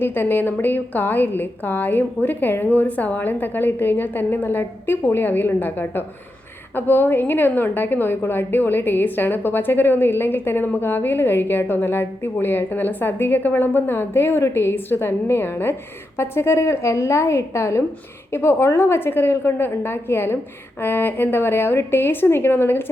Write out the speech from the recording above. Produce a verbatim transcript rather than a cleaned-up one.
തന്നെ നമ്മുടെ ഈ കായില്ലേ, കായും ഒരു കിഴങ്ങും ഒരു സവാളയും തക്കാളി ഇട്ട് കഴിഞ്ഞാൽ തന്നെ നല്ല അടിപൊളി അവിയലുണ്ടാക്കാം കേട്ടോ. അപ്പോൾ ഇങ്ങനെയൊന്ന് ഉണ്ടാക്കി നോക്കിക്കോളൂ, അടിപൊളി ടേസ്റ്റാണ്. ഇപ്പോൾ പച്ചക്കറി ഒന്നും ഇല്ലെങ്കിൽ തന്നെ നമുക്ക് അവിയൽ കഴിക്കാം കേട്ടോ. നല്ല അടിപൊളിയായിട്ട് നല്ല സദ്യക്കൊക്കെ വിളമ്പുന്ന അതേ ഒരു ടേസ്റ്റ് തന്നെയാണ്. പച്ചക്കറികൾ എല്ലാം ഇട്ടാലും ഇപ്പോൾ ഉള്ള പച്ചക്കറികൾ കൊണ്ട് ഉണ്ടാക്കിയാലും എന്താ പറയുക, ഒരു ടേസ്റ്റ് നിൽക്കണമെന്നുണ്ടെങ്കിൽ.